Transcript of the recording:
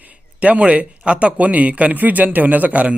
त्यामुळे आता कोणी कन्फ्युजन ठेवण्याचं कारण.